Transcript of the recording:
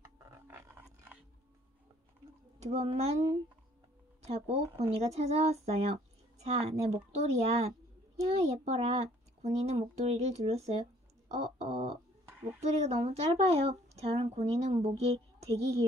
두 번만 자고 고니가 찾아왔어요. 자, 내 목도리야. 야, 예뻐라. 고니는 목도리를 둘렀어요. 목도리가 너무 짧아요. 저런 고니는 목이 되게